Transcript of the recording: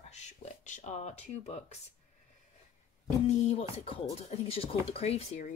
Which are two books in the, what's it called? I think it's just called the Crave series.